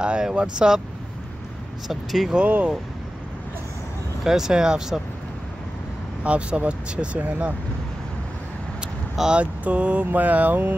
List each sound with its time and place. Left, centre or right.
0.0 s speech: centre
1.9 s speech: centre
2.3 s speech: right
4.2 s speech: centre
6.2 s speech: right
9.1 s speech: centre
9.4 s speech: right